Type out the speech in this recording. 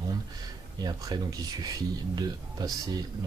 Et après, donc il suffit de passer.